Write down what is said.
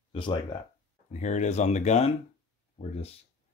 Just like that. And here it is on the gun. We're just